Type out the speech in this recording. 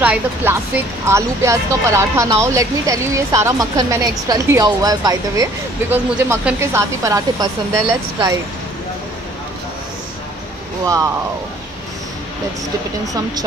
Try the classic आलू प्याज का paratha now. Let me tell you, ये सारा मक्खन मैंने एक्स्ट्रा लिया हुआ है by the way, because मुझे मक्खन के साथ ही पराठे पसंद है। Let's try it. Wow, let's dip it in some.